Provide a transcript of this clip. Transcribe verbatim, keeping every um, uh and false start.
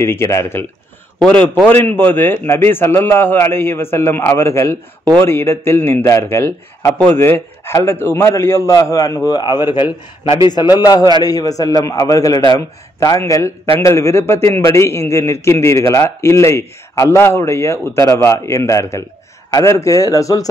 இருக்கிறார்கள். ஒரு போரின் போது நபி ஸல்லல்லாஹு அலைஹி வஸல்லம் அவர்கள் ஓர் இடத்தில் நின்றார்கள். அப்போது ஹல்ரத் உமர் ரலியல்லாஹு அன்ஹு அவர்கள் நபி ஸல்லல்லாஹு அலைஹி வஸல்லம் அவர்களிடம், தாங்கள் தங்கள் விருப்பத்தின்படி இங்கு நிற்கின்றீர்களா, இல்லை அல்லாஹுடைய உத்தரவா என்றார்கள். அதற்கு ரசூல்